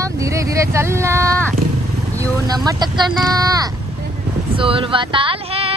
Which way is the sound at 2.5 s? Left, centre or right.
Centre.